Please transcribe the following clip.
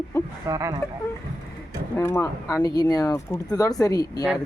ஆமாம், அன்னைக்கு நான் கொடுத்ததோட சரி, நீ அது.